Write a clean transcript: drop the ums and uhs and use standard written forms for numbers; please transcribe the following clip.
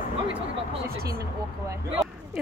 Are we talking about politics? 15-minute walk away.